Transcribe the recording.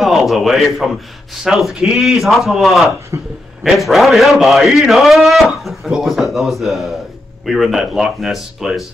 All the way from South Keys, Ottawa. It's Raviel Baena. What was that? That was the. We were in that Loch Ness place.